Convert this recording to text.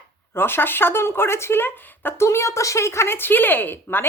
রসাস্বাদন করেছিলে, তা তুমিও তো সেইখানে ছিলে। মানে।